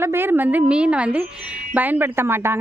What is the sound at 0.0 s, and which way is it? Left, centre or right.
A woman's voice, right.